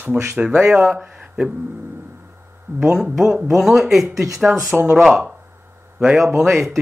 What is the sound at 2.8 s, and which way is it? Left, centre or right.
A man's voice, centre.